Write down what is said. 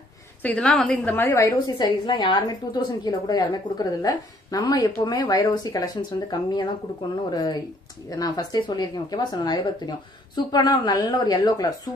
So இதெல்லாம் வந்து இந்த மாதிரி வைரோசி சாரீஸ்லாம் யாருமே 2000 கீழே கூட யாருமே கொடுக்கறது இல்ல. நம்ம எப்பவுமே வைரோசி கலெக்ஷன்ஸ் வந்து கம்மியாக தான் கொடுக்கணும்னு ஒரு நான் ஃபர்ஸ்டே சொல்லியிருக்கேன், ஓகேவா? ஸோ நிறைய பேர் தெரியும். சூப்பரான ஒரு நல்ல ஒரு எல்லோ கலர்.